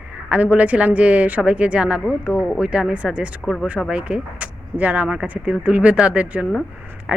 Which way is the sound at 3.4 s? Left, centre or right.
Centre.